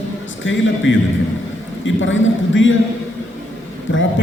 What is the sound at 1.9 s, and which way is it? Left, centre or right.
Speech, left.